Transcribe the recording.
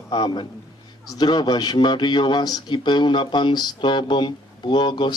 Amen. Zdrowaś Maryjo, łaski pełna, Pan z Tobą, błogosławiona.